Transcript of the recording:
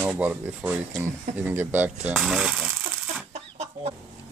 Know about it before you can even get back to America.